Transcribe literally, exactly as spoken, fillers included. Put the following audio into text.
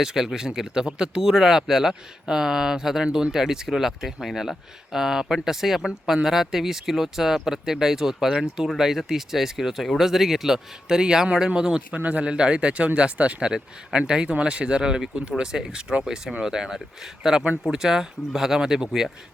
Calculation केलं तर फक्त तूर डाळ आपल्याला अ, साधारण दोन ते अडीच किलो लागते महिन्याला. अ, पण तसंही आपण पंधरा ते वीस किलोचं प्रत्येक डाळीचं उत्पादन आणि तूर डाळीचं तीस चाळीस किलोचं एवढं जरी घेतलं तरी या मॉडेलमधून उत्पन्न झालेल्या डाळी त्याच्याहून जास्त असणार आहेत आणि त्याही तुम्हाला शेजाऱ्याला विकून थोडेसे एक्स्ट्रा पैसे मिळवता येणार आहेत. तर आपण पुढच्या भागामध्ये बघूया.